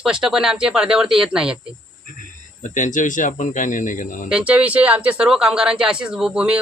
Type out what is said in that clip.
स्पष्टपणे आमच्या पडद्यावरती येत नाही आहेत ते. मग त्यांच्याविषयी आपण काय निर्णय घेणार? त्यांच्याविषयी आमचे सर्व कामगारांची अशीच.